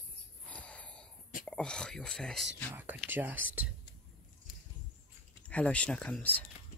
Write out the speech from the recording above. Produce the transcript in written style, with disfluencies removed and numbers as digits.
Oh, your face. No, I could just... Hello, Shnookums.